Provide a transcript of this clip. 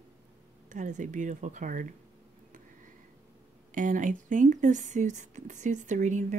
That is a beautiful card. And I think this suits the reading very